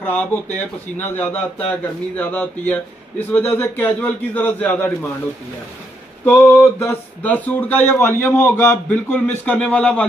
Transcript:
खराब होते हैं, पसीना ज़्यादा आता है, गर्मी ज़्यादा होती है, इस वजह से कैजुअल की ज़रा ज़्यादा डिमांड होती है। तो 10 सूट का ये वॉल्यूम होगा, बिल्कुल मिस करने वाला।